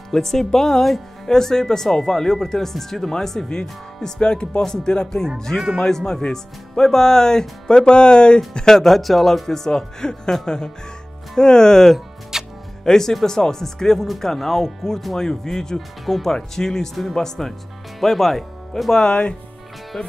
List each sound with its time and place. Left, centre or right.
0.1 s speech: centre
8.5 s speech: centre
12.3 s music: centre
12.8 s speech: centre
19.0 s speech: left